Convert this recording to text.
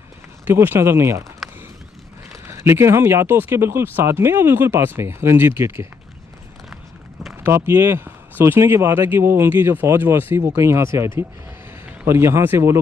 कि कुछ नज़र नहीं आ रहा, लेकिन हम या तो उसके बिल्कुल साथ में या बिल्कुल पास में हैं रंजीत गेट के। तो आप ये सोचने की बात है कि वो उनकी जो फ़ौज वौज थी वो कहीं यहाँ से आई थी और यहाँ से वो लोग।